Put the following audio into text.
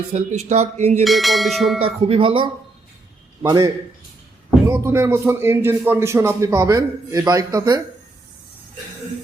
Self start, ইঞ্জিনের কন্ডিশনটা খুবই ভালো, মানে নতুনের মতন ইঞ্জিন কন্ডিশন আপনি পাবেন এই বাইকটাতে।